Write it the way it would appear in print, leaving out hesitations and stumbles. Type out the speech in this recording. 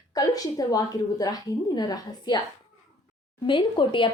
ಕಲುಷಿತವಾಗಿರುವುದರ ಹಿಂದಿನ ರಹಸ್ಯ. ಮೇಲುಕೋಟೆಯ.